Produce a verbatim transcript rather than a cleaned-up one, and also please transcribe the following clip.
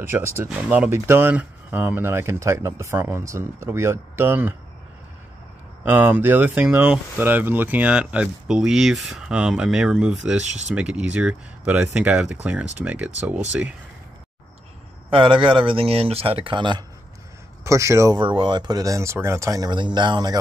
Adjusted, and that'll be done. Um, and then I can tighten up the front ones and it'll be done. Um, the other thing though that I've been looking at, I believe um, I may remove this just to make it easier, but I think I have the clearance to make it, so we'll see. All right, I've got everything in, just had to kinda push it over while I put it in, so we're gonna tighten everything down. I got